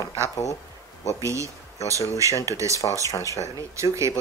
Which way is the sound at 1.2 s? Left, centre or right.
Right.